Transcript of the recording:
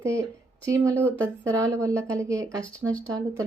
చీమలు తదితరాల వల్ల కలిగే కష్టనష్టాలు.